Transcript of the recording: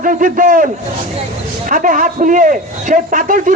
রাজনৈতিক দল হাতে হাত মিলিয়ে সেই পাথর।